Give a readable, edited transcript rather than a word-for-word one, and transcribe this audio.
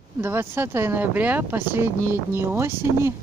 20 ноября, последние дни осени.